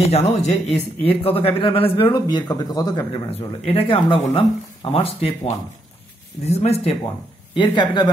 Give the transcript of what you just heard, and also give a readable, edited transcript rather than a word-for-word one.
জানো যে এর কত ক্যাপিটাল ব্যালেন্স বেরোলো, বি এর কত ক্যাপিটাল ব্যালেন্স বেরোলো। এটাকে আমরা বললাম আমার step one. This is my step one. এর ক্যাপিটাল।